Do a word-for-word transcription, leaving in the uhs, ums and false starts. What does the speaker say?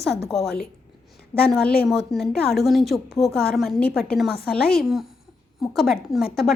సర్దుకోవాలి. దానివల్ల ఏమవుతుందంటే అడుగు నుంచి ఉప్పు కారం అన్నీ పట్టిన మసాలా ముక్క మెత్తబ.